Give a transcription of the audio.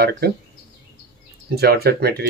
இருக்குது. Georgette material.